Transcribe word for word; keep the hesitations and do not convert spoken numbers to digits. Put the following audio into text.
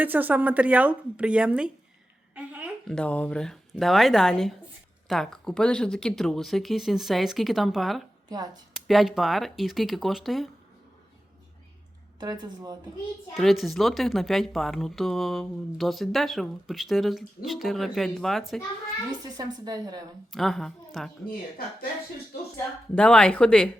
Це сам матеріал приємний? Ага. Добре. Давай далі. Так, купили ще такі трусики, Сінсей. Скільки там пар? П'ять. П'ять пар. І скільки коштує? тридцять злотих. тридцять злотих на п'ять пар. Ну то досить дешево. По чотири, чотири на п'ять, двадцять. двісті сімдесят дев'ять гривень. Ага, так. Ні, так, перше ж то ж Давай, ходи.